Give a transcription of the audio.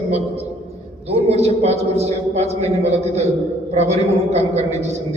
सन्मानाचं. 2 वर्ष 5 वर्ष 5 महिने मला तिथं प्रभारी म्हणून काम करण्याची संधी.